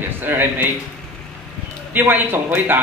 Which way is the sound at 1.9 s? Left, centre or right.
Right.